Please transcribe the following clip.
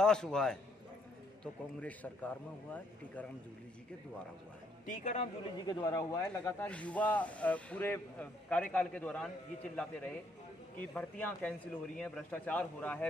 विकास हुआ है तो कांग्रेस सरकार में हुआ है, टीकाराम जूली जी के द्वारा हुआ है। टीकाराम जूली जी के द्वारा हुआ है। लगातार युवा पूरे कार्यकाल के दौरान ये चिल्लाते रहे कि भर्तियां कैंसिल हो रही हैं, भ्रष्टाचार हो रहा है।